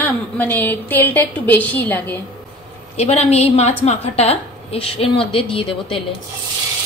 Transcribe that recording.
মানে তেলটা একটু বেশিই লাগে। এবার আমি এই মাছ মাখাটা এর মধ্যে দিয়ে দেবো তেলে।